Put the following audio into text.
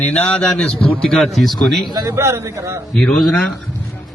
నినాదాన్ని స్ఫూర్తిగా తీసుకొని ఈ రోజున.